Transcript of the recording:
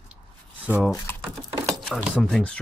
So I have some things.